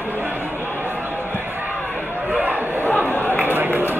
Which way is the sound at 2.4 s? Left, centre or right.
Right.